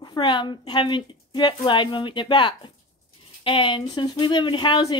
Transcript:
from having jet lag when we get back. And since we live in houses,